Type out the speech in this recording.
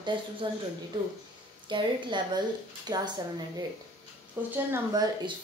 Test 2022, credit level class 7 and 8. Question number is